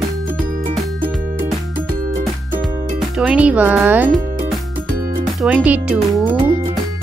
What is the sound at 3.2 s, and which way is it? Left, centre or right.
Speech, centre.